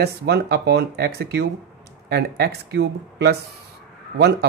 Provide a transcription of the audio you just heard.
1 upon x cube and x cube plus 1।